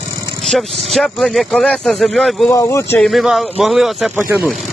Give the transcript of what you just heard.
Щоб зчеплення колеса з землею було лучше і ми могли оце потягнути.